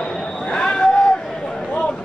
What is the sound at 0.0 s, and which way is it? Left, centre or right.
Basketball bounce, centre.